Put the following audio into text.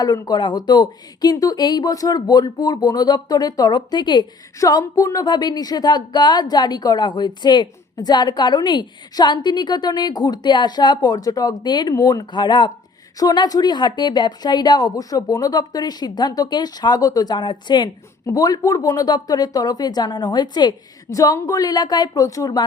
পালন করা হতো, কিন্তু এই বছর বোলপুর বন দপ্তরের তরফ থেকে সম্পূর্ণভাবে নিষেধাজ্ঞা জারি করা হয়েছে, যার কারণেই শান্তিনিকেতনে ঘুরতে আসা পর্যটকদের মন খারাপ। সোনাঝুরি হাটে ব্যবসায়ীরা অবশ্য বন দপ্তরের সিদ্ধান্তকে স্বাগত জানাচ্ছেন। বোলপুর বন দপ্তরের তরফে জানানো হয়েছে, জঙ্গল এলাকায় প্রচুর।